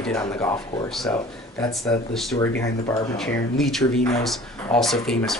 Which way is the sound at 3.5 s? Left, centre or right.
Centre.